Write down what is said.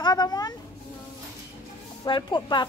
Other one? No. Well, put back.